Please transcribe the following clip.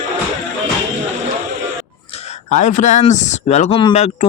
Hi friends, welcome back to.